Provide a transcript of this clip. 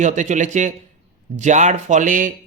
হতে চলেছে, যার ফলে।